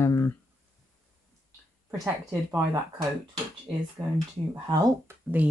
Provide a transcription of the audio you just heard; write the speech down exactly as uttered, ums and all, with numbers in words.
Um, protected by that coat, which is going to help the